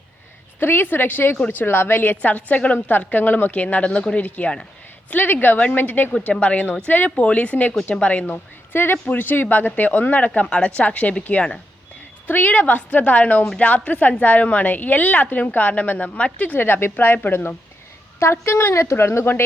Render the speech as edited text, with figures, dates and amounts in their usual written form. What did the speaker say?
സ്ത്രീ സുരക്ഷയെക്കുറിച്ചുള്ള വലിയ ചർച്ചകളും തർക്കങ്ങളുമൊക്കെ നടന്നുകൊണ്ടിരിക്കുകയാണ്. ചിലർ ഗവൺമെൻറ്റിനെ കുറ്റം പറയുന്നു, ചിലർ പോലീസിനെ കുറ്റം പറയുന്നു, ചിലർ പുരുഷ വിഭാഗത്തെ ഒന്നടക്കം അടച്ചാക്ഷേപിക്കുകയാണ്. സ്ത്രീയുടെ വസ്ത്രധാരണവും രാത്രി സഞ്ചാരവുമാണ് എല്ലാത്തിനും കാരണമെന്ന് മറ്റു ചിലർ അഭിപ്രായപ്പെടുന്നു. തർക്കങ്ങളിങ്ങനെ തുടർന്നുകൊണ്ടേ.